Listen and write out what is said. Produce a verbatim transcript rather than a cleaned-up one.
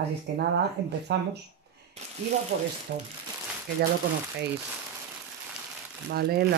Así es que nada, empezamos. Iba por esto, que ya lo conocéis, ¿vale? La